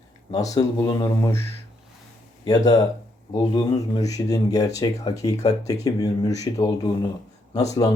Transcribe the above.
Nasıl bulunurmuş? Ya da bulduğumuz mürşidin gerçek hakikatteki bir mürşid olduğunu nasıl